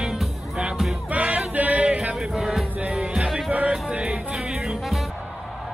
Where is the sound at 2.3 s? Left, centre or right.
Centre.